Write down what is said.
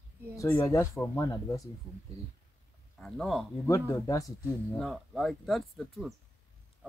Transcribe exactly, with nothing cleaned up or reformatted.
Yes. So you are just form one advising form three. Uh, no. You got the audacity in your No, like that's the truth.